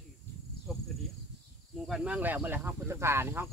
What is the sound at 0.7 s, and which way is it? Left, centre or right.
Insect, centre.